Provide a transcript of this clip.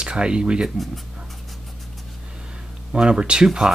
Chi e, we get 1 over 2 pi.